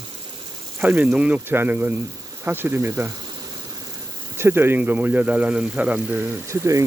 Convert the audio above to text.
삶이 녹록지 않은 건 사실입니다. 최저임금 올려달라는 사람들, 최저임금.